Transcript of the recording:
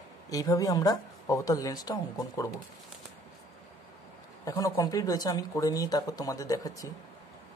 এইভাবেই আমরা অবতল লেন্সটা অঙ্কন করব। এখনও কমপ্লিট হয়েছে, আমি করে নিয়ে তারপর তোমাদের দেখাচ্ছি।